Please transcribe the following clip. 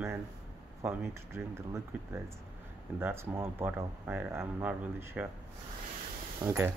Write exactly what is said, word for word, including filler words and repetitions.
Meant for me to drink the liquid that's in that small bottle. I, I'm not really sure. Okay.